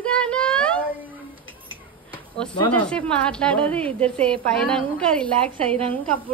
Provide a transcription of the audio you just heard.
వస్తే సేపు మాట్లాడదు, ఇద్దరు సేపు అయినాక రిలాక్స్ అయినాక అప్పుడు.